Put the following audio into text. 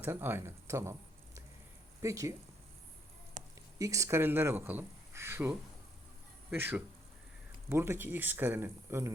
Aynı. Tamam. Peki x karelilere bakalım. Şu ve şu. Buradaki x karenin önünde.